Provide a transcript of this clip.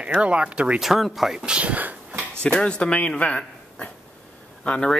Airlock the return pipes. See, there's the main vent on the